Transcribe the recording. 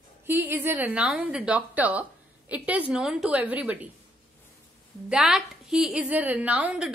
He is a renowned doctor, it is known to everybody. That he is a renowned